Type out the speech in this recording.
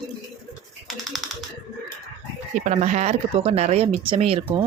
இப்போ நம்ம ஹேருக்கு போக நிறைய மிச்சமே இருக்கும்.